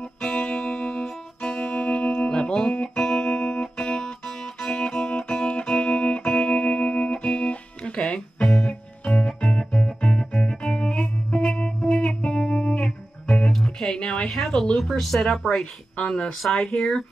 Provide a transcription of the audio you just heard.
Level. Okay. Okay, now I have a looper set up right on the side here.